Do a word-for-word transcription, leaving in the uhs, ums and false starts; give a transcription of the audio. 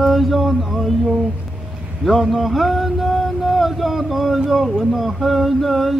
Yana yo, yana he na na yana yo na he ne.